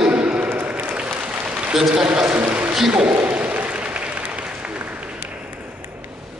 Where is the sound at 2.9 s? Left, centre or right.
Right.